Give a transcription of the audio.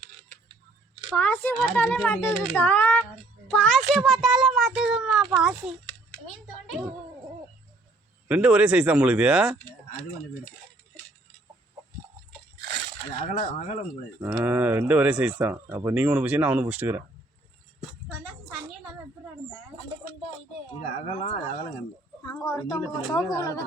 பாசி பார்த்தாலே மாட்டுதுதா, பாசி பார்த்தாலே மாட்டுதுமா பாசி. ரெண்டும் ஒரே சைஸ் தான் உங்களுக்கு. அது கொஞ்சம் பெருசு. அது அகலம் அகலம் கூடாது. ஆ, ரெண்டும் ஒரே சைஸ் தான். அப்போ நீங்கள் ஒன்று பிடிச்சிங்கன்னா அவனு பிடிச்சிட்டுக்கிறேன். இது அகலம், அது அகலம் கம்மி. நாங்க ஒருத்தவங்க தோப்புக்குள்ள.